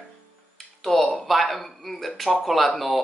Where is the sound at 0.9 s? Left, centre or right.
Centre.